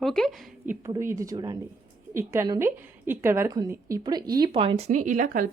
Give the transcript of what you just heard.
Okay, ఇప్పుడు ఇది చూడండి, ఇక్కడ నుండి ఇక్కడ వరకు ఉంది. ఇప్పుడు ఈ పాయింట్స్ని ఇలా.